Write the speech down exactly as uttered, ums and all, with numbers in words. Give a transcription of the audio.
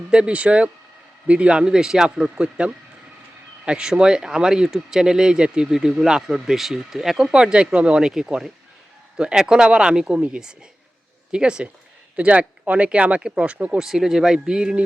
বিষয়ক ভিডিও আমি বেশি আপলোড করতাম। একসময় আমার ইউটিউব চ্যানেলে এই জাতীয় ভিডিওগুলো আপলোড বেশি হতো। এখন পর্যায়ক্রমে অনেকে করে, তো এখন আবার আমি কমে গেছে, ঠিক আছে। তো যাক, অনেকে আমাকে প্রশ্ন করছিল যে ভাই বীর।